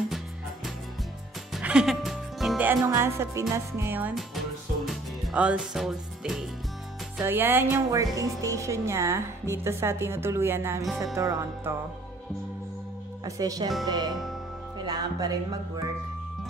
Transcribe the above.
Hindi, ano nga sa Pinas ngayon? All Souls Day. All Souls Day. So, yan yung working station niya dito sa tinutuluyan namin sa Toronto. Kasi, syempre, kailangan pa rin mag-work.